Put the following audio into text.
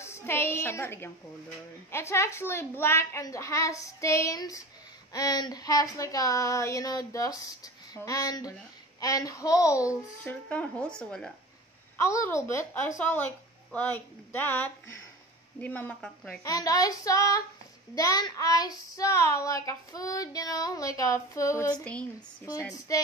Stain. Saba lagi ang color. It's actually black and has stains and has like a dust Holes? And Wala. And holes. Sure ka, holes o wala? A little bit. I saw like that. Di mama ka Clark. And then I saw like a food, like a food Food stains, you said. food Stain.